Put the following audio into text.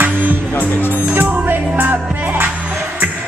You in my back.